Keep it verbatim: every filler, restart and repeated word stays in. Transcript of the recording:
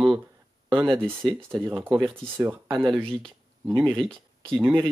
Un A D C, c'est-à-dire un convertisseur analogique numérique, qui numérise.